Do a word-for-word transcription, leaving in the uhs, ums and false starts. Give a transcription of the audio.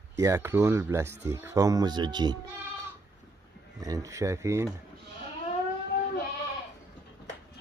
ياكلون البلاستيك، فهم مزعجين. يعني أنتم شايفين.